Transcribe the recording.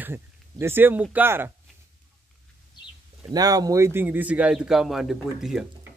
The same Mukara. Now I'm waiting this guy to come and put here.